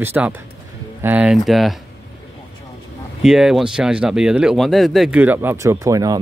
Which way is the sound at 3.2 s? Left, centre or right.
Centre.